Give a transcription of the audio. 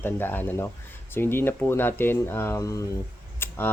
Tandaan, ano? So hindi na po natin